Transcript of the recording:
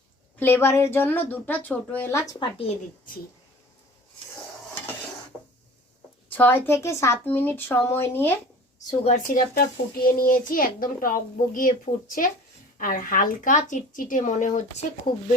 ফ্লেভারের জন্য দুটা ছোট এলাচ ফাটিয়ে দিচ্ছি। 6 থেকে 7 মিনিট সময় নিয়ে সুগার সিরাপটা ফুটিয়ে নিয়েছি। একদম টক বগিয়ে ফুটছে আর হালকা চিটচিটে মনে হচ্ছে, খুব।